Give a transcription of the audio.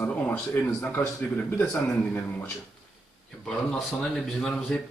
O maçta elinizden kaçtı diyebilirim. Bir de senden dinleyelim bu maçı. Ya Baran'ın Aslanları'yla bizim aramızda hep